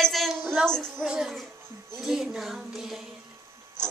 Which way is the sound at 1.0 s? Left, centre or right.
Centre.